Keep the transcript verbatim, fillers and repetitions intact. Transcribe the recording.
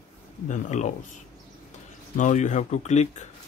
Then allows. Now you have to click.